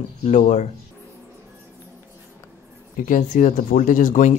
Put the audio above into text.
lower. You can see that the voltage is going